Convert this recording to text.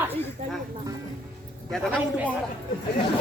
எதனா விட்டு போங்க.